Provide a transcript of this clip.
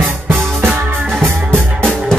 (no speech)